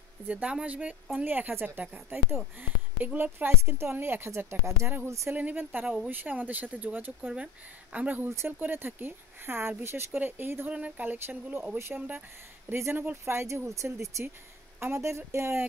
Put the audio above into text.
যে দাম আসবে অনলি 1000 টাকা, তাই তো? এগুলোর প্রাইস কিন্তু অনলি 1000 টাকা। যারা হোলসেলে নেবেন তারা অবশ্যই আমাদের সাথে যোগাযোগ করবেন, আমরা হোলসেল করে থাকি। হ্যাঁ, আর বিশেষ করে এই ধরনের কালেকশানগুলো অবশ্যই আমরা রিজনেবল প্রাইজে হোলসেল দিচ্ছি। আমাদের।